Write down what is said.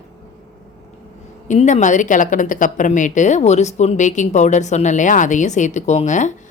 இந்த மாதிரி கலக்கினதுக்கு அப்புறமேட்டு ஒரு spoon baking powder சொன்னேன் இல்லையா, அதையும் சேர்த்துக்கோங்க.